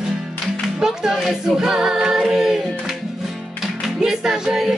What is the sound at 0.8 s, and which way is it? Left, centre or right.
Music, centre.